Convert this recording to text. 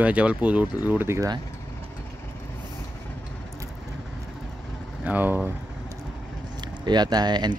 है जबलपुर रोड दिख रहा है और ये आता है।